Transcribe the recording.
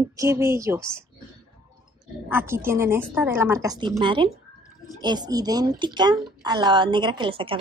Qué bellos. Aquí tienen esta de la marca Steve Madden. Es idéntica a la negra que les acabé.